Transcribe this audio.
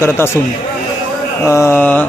करत असून.